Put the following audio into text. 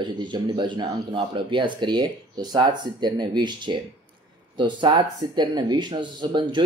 બાજુથી જમણી બાજુના અંકનો આપણે અભ્યાસ કરીએ તો 7, 70 ને 20 છે. તો 7, 70 ને 20નો સંબંધ જોઈએ.